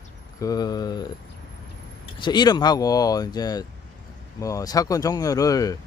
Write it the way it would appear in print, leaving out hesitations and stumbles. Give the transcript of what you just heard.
저 이름하고 이제 뭐 사건 종류를.